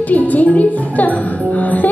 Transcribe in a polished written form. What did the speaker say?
Piti vista.